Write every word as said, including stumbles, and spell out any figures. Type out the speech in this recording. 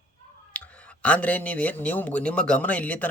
ಅಂದರೆ ನೀವೇ ನೀವು ನಿಮ್ಮ ಗಮನ ಇಲ್ಲಿ ತನಕ.